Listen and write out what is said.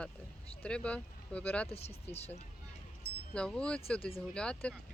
Що треба вибиратись частіше. На вулицю, десь гуляти.